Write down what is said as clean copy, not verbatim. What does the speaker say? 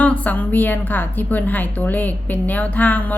นอกสังเวียนค่ะ ที่เพิ่นให้ตัวเลขเป็นแนวทางมา